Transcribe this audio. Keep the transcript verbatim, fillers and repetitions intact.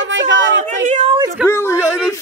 Oh my god, it's like he always Billie Eilish.